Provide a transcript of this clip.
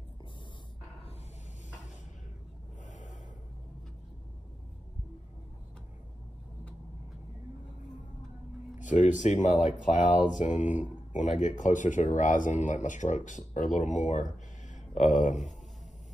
So you see my like clouds, and when I get closer to the horizon, like my strokes are a little more.